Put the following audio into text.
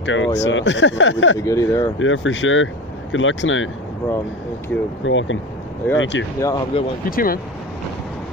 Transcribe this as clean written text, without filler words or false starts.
Out. Oh, yeah, so. That's a goodie there. Yeah, for sure. Good luck tonight. No problem. Thank you. You're welcome. Thank you. Yeah, have a good one. You too, man.